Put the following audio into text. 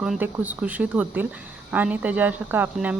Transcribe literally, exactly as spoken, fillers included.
ते खुसखुशीत होतील आणि त्याच्या अशा कापण्या.